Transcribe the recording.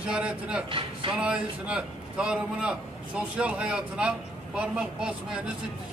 Ticaretine, sanayisine, tarımına, sosyal hayatına parmak basmayan Nizip.